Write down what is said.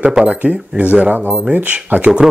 Até parar aqui e zerar novamente. Aqui é o